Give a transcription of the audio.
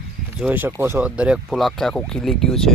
જોઈ શકો છો, દરેક ફૂલ આખે આખું ખીલી ગયું છે.